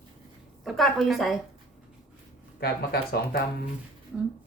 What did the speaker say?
ตัวกากไปอยู่ใส่ กักมากักสองตำ อืม